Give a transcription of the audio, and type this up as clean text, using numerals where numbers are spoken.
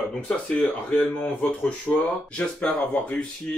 Donc ça, c'est réellement votre choix. J'espère avoir réussi.